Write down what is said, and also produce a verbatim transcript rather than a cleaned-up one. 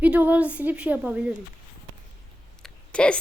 Videoları silip şey yapabilirim. Test.